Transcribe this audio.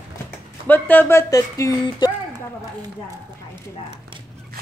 Bata bata tuta. Ay, bababa yan dyan. Kakain sila.